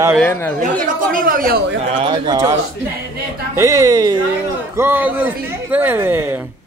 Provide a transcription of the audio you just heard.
Está bien, así. Yo que no comí, viejo. Yo que no comí mucho. Sí, con ustedes.